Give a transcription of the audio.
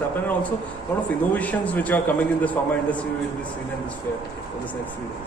Happen, and also a lot of innovations which are coming in this pharma industry will be seen in this fair for this next 3 days.